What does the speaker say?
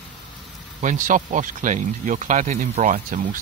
When soft wash cleaned, your cladding in Brighton will